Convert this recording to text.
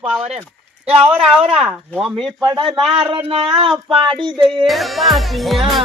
Power એમ. એ આવરા આવરા હોમી પડનાર ના પાડી દઈએ પાટિયા.